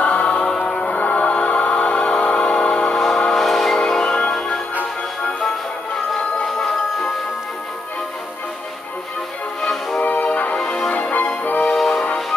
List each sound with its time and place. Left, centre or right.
0.0 s music: left
3.3 s train: centre
3.8 s music: centre
6.4 s music: centre
9.6 s music: centre
10.2 s music: left
10.6 s music: centre
10.9 s music: left
11.7 s music: centre